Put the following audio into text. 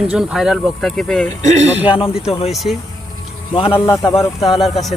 তিনজন ভাইরাল বক্তাকে পেয়ে নথি আনন্দিত হয়েছি। মহান আল্লাহ তাবারক তাআলার কাছে।